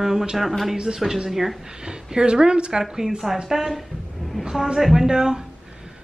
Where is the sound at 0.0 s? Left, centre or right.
Centre.